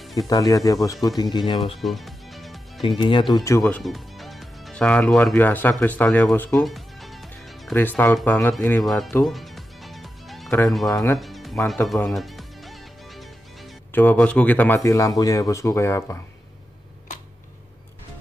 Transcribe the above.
Kita lihat ya bosku tingginya bosku. Tingginya 7 bosku. Sangat luar biasa kristalnya bosku. Kristal banget ini batu. Keren banget, mantep banget. Coba bosku kita matiin lampunya ya bosku, kayak apa.